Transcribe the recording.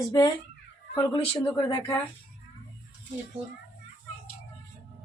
আসবে। ফলগুলি সুন্দর করে দেখা। এই ফুল।